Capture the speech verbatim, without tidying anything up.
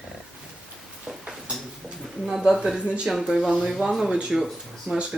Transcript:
Надати Різниченко Івану Івановичу, мешканцю.